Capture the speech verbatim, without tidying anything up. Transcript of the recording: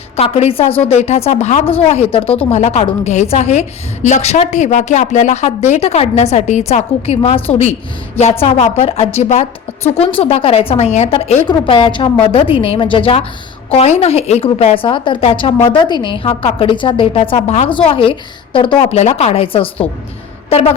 काकडीचा जो देठाचा भाग जो आहे तर तो तुम्हाला काढून घ्यायचा आहे. लक्षात ठेवा की आपल्याला हा देठ काढण्यासाठी चाकू किंवा सुरी याचा वापर अजिबात चुकून सुद्धा करायचा नाही आहे. तर एक रुपयाच्या मदतीने, म्हणजे ज्या कॉईन आहे एक रुपयाचा, तर त्याच्या मदतीने हा काकडीच्या देठाचा भाग जो आहे तर तो आपल्याला काढायचा असतो. तर बघा.